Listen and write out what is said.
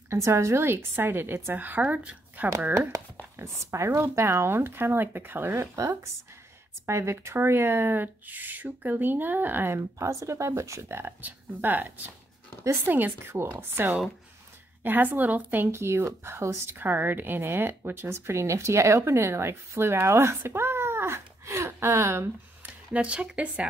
And so I was really excited. It's a hardcover, it's spiral bound, kind of like the Color It books. It's by Victoria Chukalina. I'm positive I butchered that, but this thing is cool. So it has a little thank you postcard in it, which was pretty nifty. I opened it and it like flew out. I was like, wow. Now check this out.